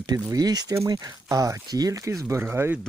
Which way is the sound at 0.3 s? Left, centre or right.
Right.